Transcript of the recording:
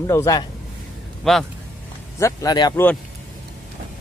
Đầu ra. Vâng, rất là đẹp luôn.